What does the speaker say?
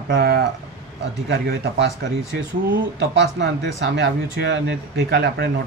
આપણા અધિકારીઓએ તપાસ કરી છે. શું તપાસના અંતે સામે આવ્યું છે અને ગઈકાલે આપણે